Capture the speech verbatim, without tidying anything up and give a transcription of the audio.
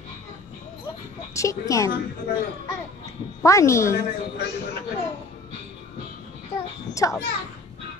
Chicken. Bunny. Top.